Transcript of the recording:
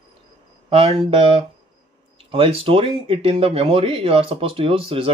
And while storing it in the memory, you are supposed to use result.